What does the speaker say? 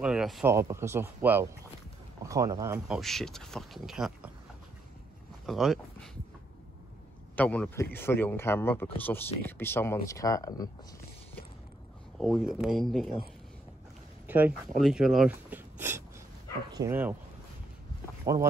I'm gonna go far because of, well, I kind of am. Oh shit, a fucking cat. Hello? Don't want to put you fully on camera because obviously you could be someone's cat and all you look mean, didn't you? Okay, I'll leave you alone. Fucking hell. Wonder why.